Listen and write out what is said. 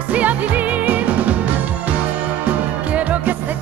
A vivir. Quiero que este